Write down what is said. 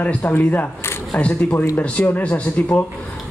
Estabilidad a ese tipo de inversiones, a ese tipo.